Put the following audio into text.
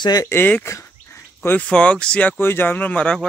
से एक कोई फॉक्स या कोई जानवर मरा हुआ।